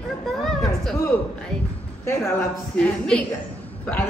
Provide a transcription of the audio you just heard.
Okay, cool. Ay. Khayr Allah ku siiyo. Amiin.